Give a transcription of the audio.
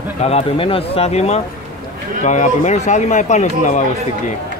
Το αγαπημένο σας άθλημα επάνω στην ναυαγωστική.